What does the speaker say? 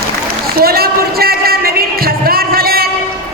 सोलापूरच्या ज्या नवीन खासदार झाल्या.